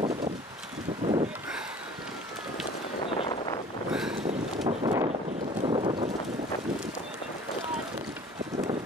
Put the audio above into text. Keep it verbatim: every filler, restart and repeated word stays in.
(no speech)